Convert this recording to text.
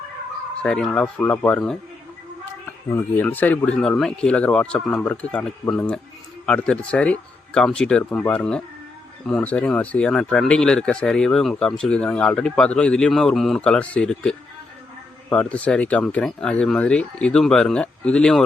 Sorry நல்லா ஃபுல்லாக பாருங்கள். உங்களுக்கு எந்த சாரி பிடிச்சிருந்தாலுமே கீழே இருக்கிற வாட்ஸ்அப் நம்பருக்கு கனெக்ட் பண்ணுங்கள். அடுத்தடுத்த சாரி காமிச்சிட்டே இருப்போம் பாருங்கள். மூணு சாரியும் வரிசை. ஏன்னா ட்ரெண்டிங்கில் இருக்க சாரியவே உங்களுக்கு காமிச்சிருக்கு. நாங்கள் ஆல்ரெடி பார்த்துட்டோம். இதுலேயுமே ஒரு மூணு கலர்ஸ் இருக்குது. இப்போ அடுத்த சாரீ காமிக்கிறேன். அதே மாதிரி இதுவும் பாருங்கள். இதுலேயும் ஒரு